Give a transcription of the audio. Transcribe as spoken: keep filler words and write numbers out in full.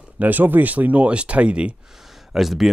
Now it's obviously not as tidy as the B